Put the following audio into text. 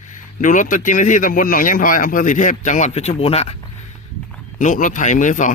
ดูรถตัวจริงได้ที่ตำบลหนองยางทอยอำเภอศรีเทพจังหวัดเพชรบูรณ์ฮะ นุรถไถมือสอง